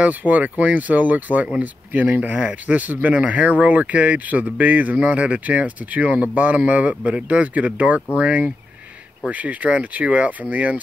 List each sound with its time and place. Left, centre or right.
0.0 s speech: right